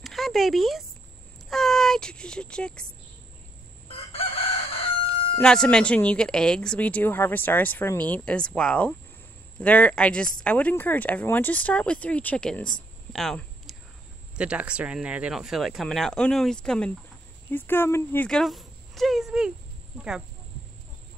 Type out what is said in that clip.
Hi, babies. Hi, chicks. Not to mention you get eggs. We do harvest ours for meat as well. I would encourage everyone, just start with 3 chickens. Oh, the ducks are in there. They don't feel like coming out. Oh no, he's coming. He's coming. He's going to chase me. Okay.